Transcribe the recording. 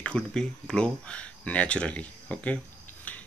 It could be glow naturally. Okay.